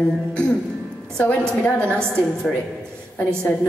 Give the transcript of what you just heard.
So I went to my dad and asked him for it, and he said,